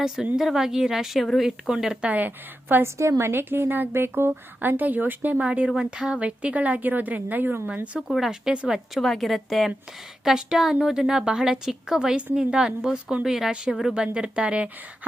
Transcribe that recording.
ಸುಂದರವಾಗಿ ಈ ರಾಶಿಯವರು ಇಟ್ಕೊಂಡಿರ್ತಾರೆ. ಫಸ್ಟೇ ಮನೆ ಕ್ಲೀನ್ ಆಗಬೇಕು ಅಂತ ಯೋಚನೆ ಮಾಡಿರುವಂತಹ ವ್ಯಕ್ತಿಗಳಾಗಿರೋದ್ರಿಂದ ಇವ್ರ ಮನಸ್ಸು ಕೂಡ ಅಷ್ಟೇ ಸ್ವಚ್ಛವಾಗಿರುತ್ತೆ. ಕಷ್ಟ ಅನ್ನೋದನ್ನ ಬಹಳ ಚಿಕ್ಕ ವಯಸ್ಸಿನಿಂದ ಅನುಭವಿಸ್ಕೊಂಡು ಈ ರಾಶಿಯವರು ಬಂದಿರ್ತಾರೆ.